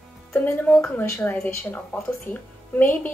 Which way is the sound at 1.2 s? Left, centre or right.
Left.